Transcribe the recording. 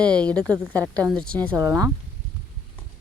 எடுக்கிறதுக்கு கரெக்டாக வந்துருச்சுன்னே சொல்லலாம்.